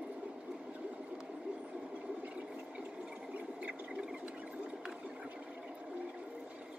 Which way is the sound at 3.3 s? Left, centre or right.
Right.